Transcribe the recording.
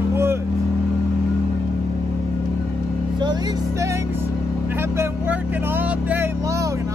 Woods. So these things have been working all day long, and